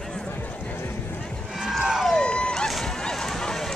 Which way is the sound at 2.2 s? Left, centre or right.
Centre.